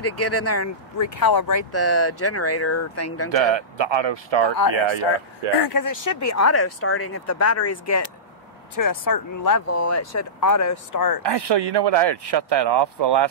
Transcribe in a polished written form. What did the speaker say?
To get in there and recalibrate the generator thing, don't you? The auto start, yeah. Because it should be auto starting if the batteries get to a certain level, it should auto start. Actually, you know what? I had shut that off the last